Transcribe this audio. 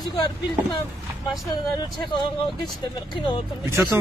Барып билдим, машинадан ары бери чайкалганга кечээден бери кыйналып атам. Үч.